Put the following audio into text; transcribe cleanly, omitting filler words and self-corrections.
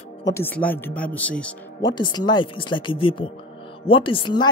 What is life? The Bible says. What is life is like a vapor. What is life?